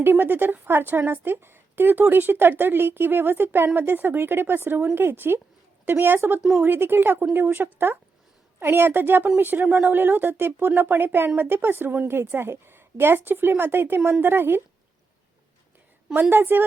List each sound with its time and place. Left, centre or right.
0.0 s a woman's voice: right
16.3 s a woman's voice: right